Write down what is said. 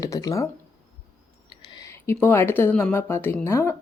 எடுத்துக்கலாம். இப்போது அடுத்தது நம்ம பார்த்திங்கன்னா